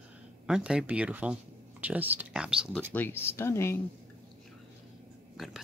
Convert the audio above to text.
Aren't they beautiful? Just absolutely stunning. I'm going to put